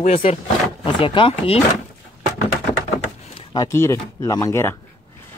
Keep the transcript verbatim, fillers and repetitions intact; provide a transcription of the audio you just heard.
Voy a hacer hacia acá y aquí, miren, la manguera.